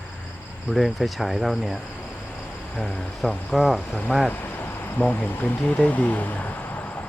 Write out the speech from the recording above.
บริเวณไฟฉายเราเนี่ย ส่องก็สามารถ มองเห็นพื้นที่ได้ดีนะครับ